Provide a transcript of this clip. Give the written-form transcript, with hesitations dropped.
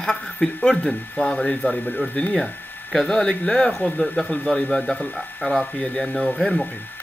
حقق في الأردن خاضع للضريبة الأردنية، كذلك لا يأخذ دخل ضريبة دخل عراقية لأنه غير مقيم.